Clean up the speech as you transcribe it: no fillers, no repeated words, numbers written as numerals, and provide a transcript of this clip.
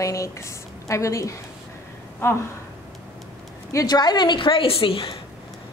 Lainey, 'cause I really, oh, you're driving me crazy.